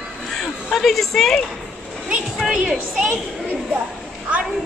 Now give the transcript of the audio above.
What did you say? Make sure you're safe with the.